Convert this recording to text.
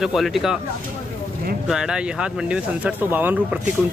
जो क्वालिटी का रायड़ा ये हाथ मंडी में 6752 रुपये प्रति क्विंटल।